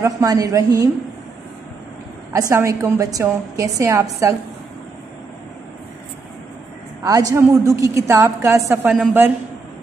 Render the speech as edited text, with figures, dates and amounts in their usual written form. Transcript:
रहमानिर्रहीम। अस्सलाम वालेकुम बच्चों, कैसे हैं आप सब। आज हम उर्दू की किताब का सफ़ा नंबर